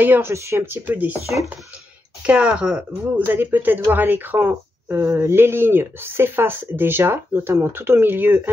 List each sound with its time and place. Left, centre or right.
0.0 s speech: right
0.3 s speech: right
2.2 s speech: centre
3.2 s speech: right